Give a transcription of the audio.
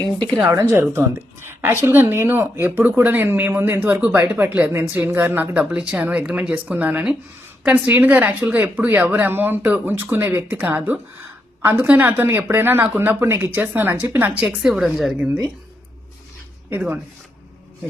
ఇంటికి రావడం జరుగుతుంది. యాక్చువల్గా నేను ఎప్పుడు కూడా నేను మీ ముందు ఇంతవరకు బయట పెట్టలేదు, నేను శ్రీను గారు నాకు డబ్బులు ఇచ్చాను, అగ్రిమెంట్ చేసుకున్నానని. కానీ శ్రీను గారు యాక్చువల్గా ఎప్పుడు ఎవరు అమౌంట్ ఉంచుకునే వ్యక్తి కాదు. అందుకని అతను ఎప్పుడైనా నాకు ఉన్నప్పుడు నీకు ఇచ్చేస్తానని చెప్పి నాకు చెక్స్ ఇవ్వడం జరిగింది. ఇదిగోండి.